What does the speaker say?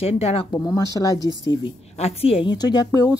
Ń darapọ̀ mọ́ Mashola Gist TV àti ẹ̀yin tó jẹ́ pé ó.